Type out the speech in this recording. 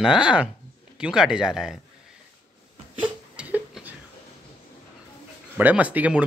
ना, क्यों काटे जा रहा है? बड़े मस्ती के मूड।